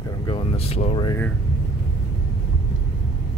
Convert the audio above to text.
I'm going this slow right here.